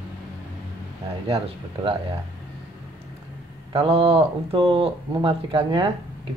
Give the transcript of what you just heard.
Nah, ini harus bergerak ya. Kalau untuk mematikannya,